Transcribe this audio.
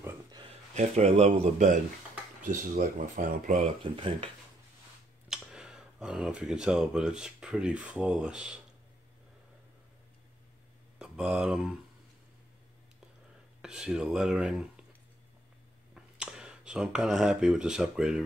But after I level the bed, this is like my final product in pink. I don't know if you can tell, but it's pretty flawless. The bottom, you can see the lettering. So I'm kind of happy with this upgrade. It